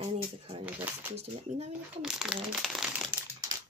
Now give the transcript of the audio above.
Any of the current events, please do let me know in the comments below.